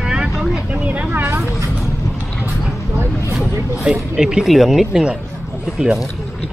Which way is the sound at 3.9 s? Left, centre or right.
Centre.